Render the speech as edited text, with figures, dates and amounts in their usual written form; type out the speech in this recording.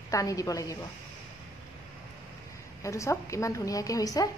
টানি দিব লাগিব। এইটো চাওক কিমান ধুনীয়াকৈ হৈছে।